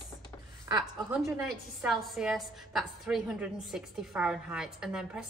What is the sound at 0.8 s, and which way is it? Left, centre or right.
A woman's voice, centre.